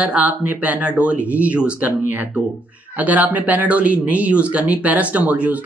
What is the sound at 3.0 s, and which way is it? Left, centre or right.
Speech, right.